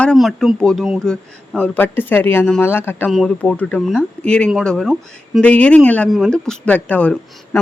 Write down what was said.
ஆரம் மட்டும் போதும். ஒரு ஒரு பட்டு சேரீ அந்த மாதிரிலாம் கட்டும் போது போட்டுட்டோம்னா இயரிங்கோடு வரும். இந்த இயரிங் எல்லாமே வந்து புஷ் பேக் தான் வரும்.